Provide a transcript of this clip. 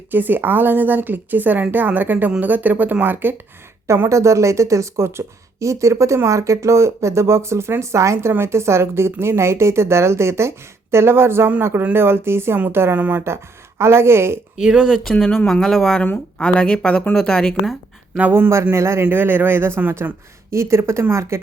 చేసి ఆల్ అనే దాన్ని క్లిక్ చేశారంటే అందరికంటే ముందుగా తిరుపతి మార్కెట్ టమాటా ధరలు అయితే తెలుసుకోవచ్చు. ఈ తిరుపతి మార్కెట్లో పెద్ద బాక్సులు ఫ్రెండ్స్, సాయంత్రం అయితే సరుకు దిగుతుంది, నైట్ అయితే ధరలు దిగుతాయి. తెల్లవారుజామున అక్కడ ఉండే వాళ్ళు తీసి అమ్ముతారనమాట. అలాగే ఈరోజు వచ్చిందను మంగళవారము, అలాగే 11వ తారీఖున నవంబర్ నెల 2025 సంవత్సరం. ఈ తిరుపతి మార్కెట్.